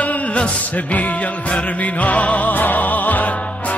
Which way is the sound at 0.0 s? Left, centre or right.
Left.